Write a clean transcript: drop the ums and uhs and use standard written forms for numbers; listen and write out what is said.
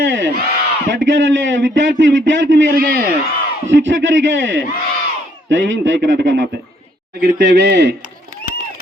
ಬಟ್ಗೇರಲ್ಲಿ ವಿದ್ಯಾರ್ಥಿ ವಿದ್ಯಾರ್ಥಿನಿಯರಿಗೆ, ಶಿಕ್ಷಕರಿಗೆ ಜೈ ಹಿಂದ್, ಜೈ ಕರ್ನಾಟಕ ಮಾತೆ ಆಗಿರ್ತೇವೆ.